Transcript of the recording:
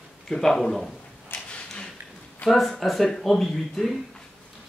que par Hollande. Face à cette ambiguïté,